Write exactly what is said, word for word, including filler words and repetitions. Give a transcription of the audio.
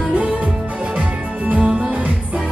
너만.